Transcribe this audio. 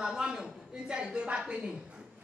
Nua me o ŋuti ayi do eba kpe nɛ.